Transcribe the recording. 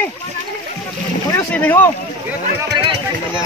Kuyos ini ho.